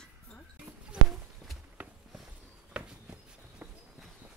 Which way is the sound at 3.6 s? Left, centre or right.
Right.